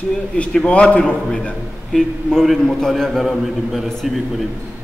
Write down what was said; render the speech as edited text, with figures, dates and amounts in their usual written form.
اشتباهات رخ می‌ده که مورد مطالعه قرار می‌دیم، بررسی می‌کنیم.